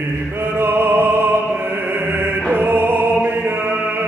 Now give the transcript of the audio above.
Libera me, Domine.